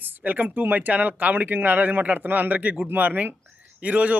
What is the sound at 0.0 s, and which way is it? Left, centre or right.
A man's voice, right.